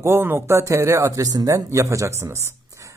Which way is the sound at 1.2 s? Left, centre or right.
Right.